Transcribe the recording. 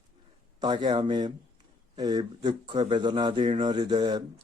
তাকে আমি এই দুঃখ বেদনাদীর্ণ হৃদয়ে।